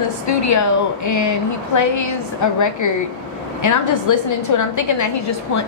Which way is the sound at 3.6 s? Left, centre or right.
Left.